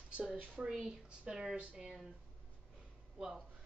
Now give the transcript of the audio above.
So there's free spitters and, well,